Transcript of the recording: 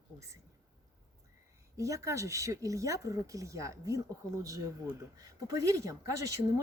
Осені. І я кажу, що Ілля, пророк Ілля, він охолоджує воду. По повір'ям кажуть, що не можна.